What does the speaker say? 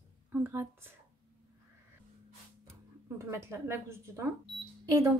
On gratte. On peut mettre la gousse dedans. Et donc